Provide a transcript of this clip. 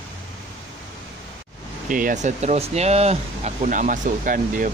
Okey, yang seterusnya aku nak masukkan dia.